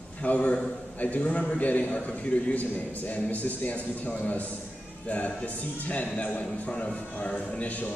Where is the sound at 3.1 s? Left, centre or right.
Left.